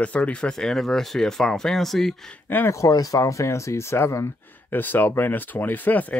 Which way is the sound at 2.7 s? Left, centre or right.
Left.